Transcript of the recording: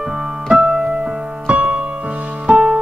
(no speech)